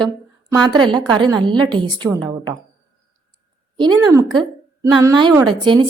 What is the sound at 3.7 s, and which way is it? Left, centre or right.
A woman's voice, centre.